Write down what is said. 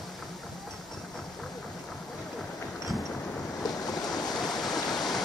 (no speech)